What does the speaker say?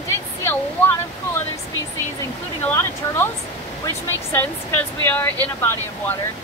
Did see a lot of cool other species, including a lot of turtles, which makes sense because we are in a body of water.